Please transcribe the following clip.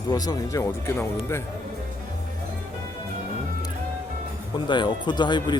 어두워서 굉장히 어둡게 나오는데, 혼다의 어코드 하이브리드.